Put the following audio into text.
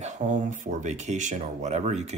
Home for vacation or whatever, you can